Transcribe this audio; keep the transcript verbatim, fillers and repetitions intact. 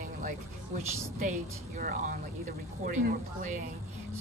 Like which state you're on, like either recording or playing.